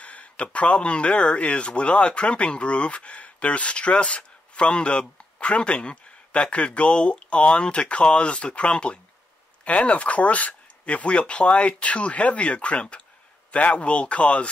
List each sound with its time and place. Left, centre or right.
0.0 s speech: left
11.1 s speech: left